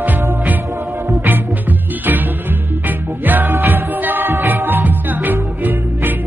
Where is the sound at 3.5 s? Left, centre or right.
Right.